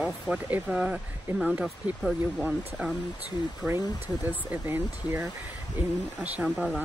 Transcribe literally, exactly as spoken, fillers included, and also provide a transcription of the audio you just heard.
Of whatever amount of people you want um, to bring to this event here in Shambhala.